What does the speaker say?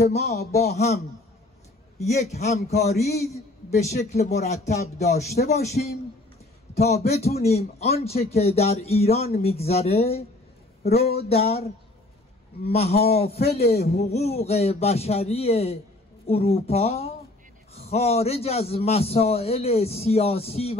ما با هم یک همکاری به شکل مرتب داشته باشیم تا بتونیم آنچه که در ایران می‌گذره رو در محافل حقوق بشری اروپا خارج از مسائل سیاسی.